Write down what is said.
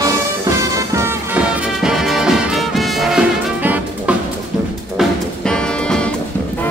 (no speech)